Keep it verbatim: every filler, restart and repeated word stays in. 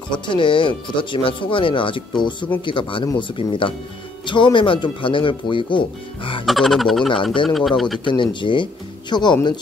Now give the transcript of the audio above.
겉에는 굳었지만 속 안에는 아직도 수분기가 많은 모습입니다. 처음에만 좀 반응을 보이고 아, 이거는 먹으면 안 되는 거라고 느꼈는지 혀가 없는